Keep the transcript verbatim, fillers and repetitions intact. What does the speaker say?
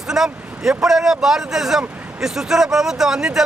ఎప్పుడైనా భారతదేశం ఈ సుస్థిర ప్రభుత్వం అందించాలి.